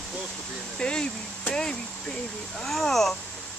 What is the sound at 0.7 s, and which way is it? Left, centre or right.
Speech, centre.